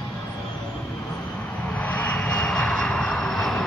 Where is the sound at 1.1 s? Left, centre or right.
Left.